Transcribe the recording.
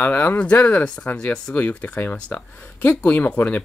あのジャラジャラした感じがすごい良くて買いました。結構今これね、